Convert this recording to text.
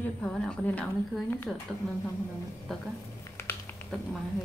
វាប្រើអ្នកគ្នាឃើញសើទឹកនៅក្នុងទឹកទឹកមក។